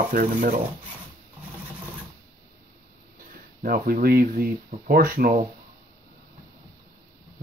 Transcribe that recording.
There in the middle. Now if we leave the proportional